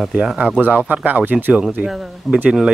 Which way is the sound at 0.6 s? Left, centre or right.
Right.